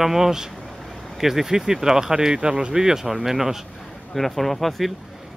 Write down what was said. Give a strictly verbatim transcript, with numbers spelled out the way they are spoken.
Que es difícil trabajar y editar los vídeos, o al menos de una forma fácil.